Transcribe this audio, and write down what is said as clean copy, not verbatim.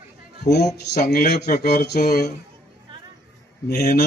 खूप चांगल्या प्रकारचं मेहनत.